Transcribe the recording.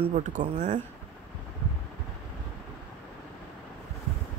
போட்டுக்கோங்க.